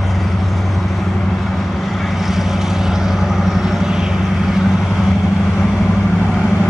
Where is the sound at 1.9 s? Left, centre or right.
Centre.